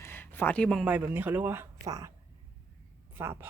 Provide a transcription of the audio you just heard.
ฝาที่บางใบแบบนี้เขาเรียกว่าฝา